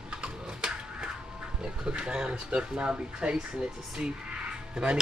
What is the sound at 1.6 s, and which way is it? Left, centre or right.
Speech, right.